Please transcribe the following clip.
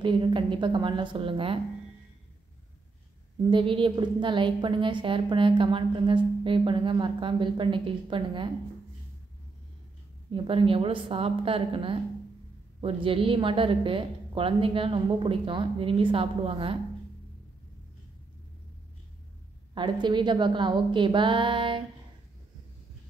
எப்படி இருக்குன்னு கண்டிப்பாக கமெண்டில் சொல்லுங்கள். இந்த வீடியோ பிடிச்சிருந்தா லைக் பண்ணுங்கள், ஷேர் பண்ணுங்கள், கமெண்ட் பண்ணுங்கள், சப்ஸ்கிரைப் பண்ணுங்கள். மறக்காமல் பெல் பட்டனை கிளிக் பண்ணுங்கள். இங்கே பாருங்கள் எவ்வளோ சாஃப்டாக இருக்குன்னு, ஒரு ஜெல்லி மாட்டம் இருக்குது. குழந்தைங்களாம் ரொம்ப பிடிக்கும், விரும்பி சாப்பிடுவாங்க. அடுத்த வீடியோ பார்க்கலாம். Okay, bye.